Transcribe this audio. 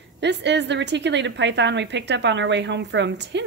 This is the reticulated python we picked up on our way home from Tin